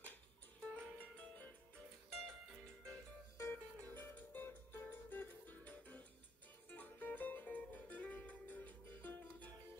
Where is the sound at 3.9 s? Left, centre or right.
Left.